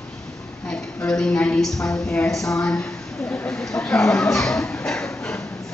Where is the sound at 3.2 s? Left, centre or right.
Left.